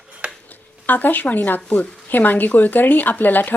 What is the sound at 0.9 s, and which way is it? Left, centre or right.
Speech, left.